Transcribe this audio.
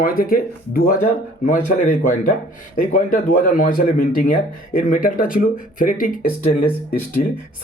9 থেকে 2009 সালের এই কয়েনটা 2009 সালে মিন্টিং ইয়ার। এর মেটালটা ছিল ফেরেটিক স্টেনলেস স্টিল।